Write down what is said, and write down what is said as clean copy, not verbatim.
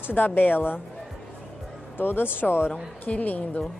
Da Bela. Todas choram. Que lindo.